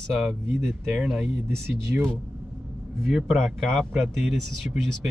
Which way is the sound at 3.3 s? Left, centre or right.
Centre.